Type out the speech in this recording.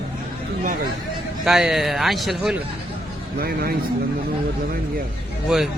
काय 80ला होईल का? नाही ना, 80ला 90ला नाही घ्या. होय.